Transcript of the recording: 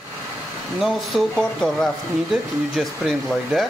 No support or raft needed, you just print like that.